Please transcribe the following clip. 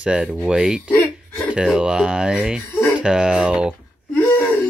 Said, wait till I tell.